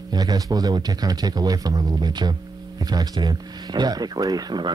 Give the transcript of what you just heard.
Yeah, I suppose that would kind of take away from it a little bit, too. He faxed it in. Yeah, take away some of our